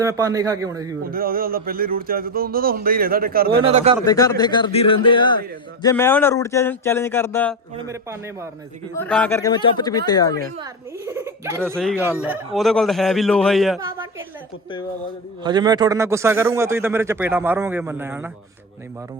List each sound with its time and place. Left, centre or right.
0.0 s a man's voice: centre
1.0 s speech: right
4.0 s speech: centre
7.9 s a man's voice: centre
9.0 s speech: centre
10.6 s a man's voice: centre
13.7 s a woman's voice: centre
15.4 s a man's voice: centre